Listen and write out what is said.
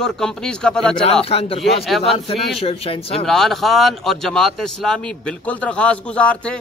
और कंपनीज का पता चला। ये इमरान खान और जमात इस्लामी बिल्कुल दरख्वास्त गुजार थे।